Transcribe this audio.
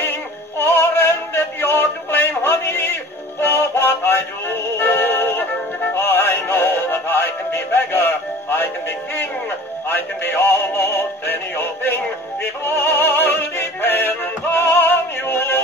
Or end if you're to blame, honey, for what I do. I know that I can be beggar, I can be king, I can be almost any old thing. It all depends on you.